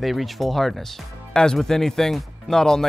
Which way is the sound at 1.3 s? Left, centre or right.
Centre.